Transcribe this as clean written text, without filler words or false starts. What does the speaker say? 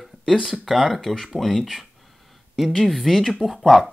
esse cara, que é o expoente, e divide por 4.